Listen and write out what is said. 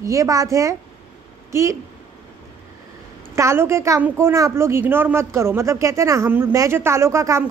ये बात है कि तालों के काम को ना आप लोग इग्नोर मत करो। मतलब कहते हैं ना, मैं जो तालों का काम।